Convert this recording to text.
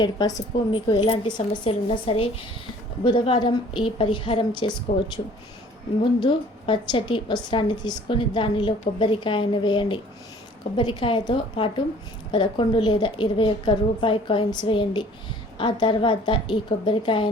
పసుపు. మీకు ఎలాంటి సమస్యలున్నా సరే బుధవారం ఈ పరిహారం చేసుకోవచ్చు. ముందు పచ్చటి వస్త్రాన్ని తీసుకొని దానిలో కొబ్బరికాయను వేయండి. కొబ్బరికాయతో పాటు 11 లేదా 21 రూపాయి కాయిన్స్ వేయండి. ఆ తర్వాత ఈ కొబ్బరికాయ.